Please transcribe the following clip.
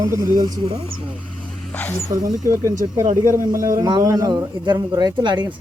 ఉంటుంది రిజల్ట్స్ కూడా. మీరు 10 మందికి ఎవరికైనా చెప్పారు, అడిగారు మిమ్మల్ని ఎవరైనా? మమ్మల్ని ఇద్దరు ముగ్గురు రైతులు అడిగిన.